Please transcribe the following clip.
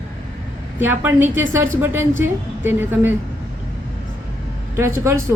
ત્યાં પણ નીચે સર્ચ બટન છે, તેને તમે ટચ કરશો.